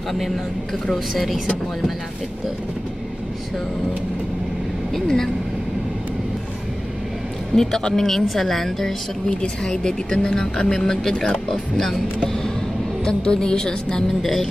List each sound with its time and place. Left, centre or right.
0.9 s speech: centre
5.0 s speech: centre
7.5 s speech: centre
9.8 s speech: left
13.0 s speech: left